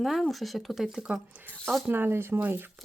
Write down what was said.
Muszę się tutaj tylko odnaleźć w moich